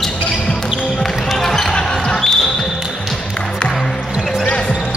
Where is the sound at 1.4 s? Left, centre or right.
Centre.